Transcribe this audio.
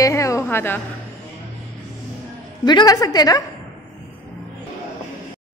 ये है ओहादा। वीडियो कर सकते हैं ना?